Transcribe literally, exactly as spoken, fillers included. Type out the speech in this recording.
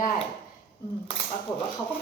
ได้ อืมปรากฏว่าเขาก็